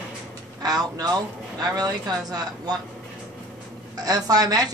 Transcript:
Ow, no, not really, because if I imagine.